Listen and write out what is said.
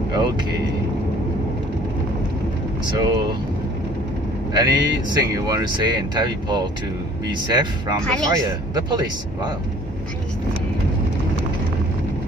Okay. So, anything you want to say and tell people to be safe from the Police. Fire? The police. Wow. Police.